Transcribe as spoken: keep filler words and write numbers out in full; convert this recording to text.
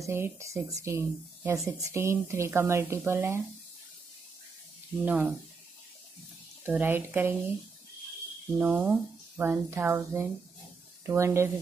Eight sixteen. या sixteen three का multiple है? नो। तो राइट करेंगे no one thousand two hundred.